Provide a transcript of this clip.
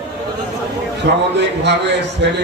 সাময়িকভাবে।